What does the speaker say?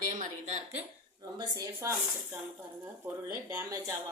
அதே மாதிரி தான் இருக்குது. ரொம்ப சேஃபாக அமைச்சிருக்காங்க பாருங்கள். பொருள் டேமேஜ் ஆகாம.